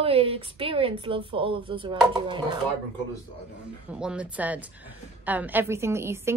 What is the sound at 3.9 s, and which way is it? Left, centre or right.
A woman's voice, centre.